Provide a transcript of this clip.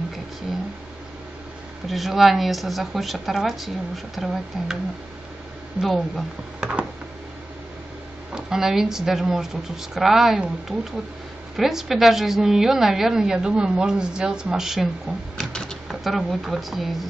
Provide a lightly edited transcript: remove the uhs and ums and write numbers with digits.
Какие. При желании, если захочешь оторвать ее, будешь отрывать, наверное, долго. Она, видите, даже может вот тут с краю, вот тут вот. В принципе, даже из нее, наверное, я думаю, можно сделать машинку, которая будет вот ездить.